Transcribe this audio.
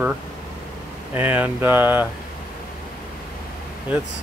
And it's